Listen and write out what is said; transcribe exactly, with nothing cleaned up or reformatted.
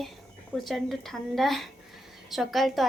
প্রচণ্ড ঠান্ডা সকাল তো।